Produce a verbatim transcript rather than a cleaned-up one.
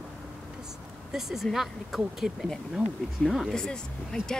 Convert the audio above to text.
This, this is not Nicole Kidman. No, it's not. This is my dad.